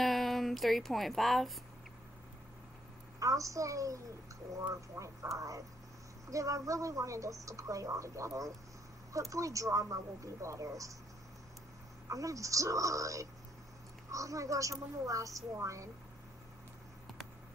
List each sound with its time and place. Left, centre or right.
0.0 s speech: centre
3.2 s speech: right
6.3 s speech: right
12.1 s speech: right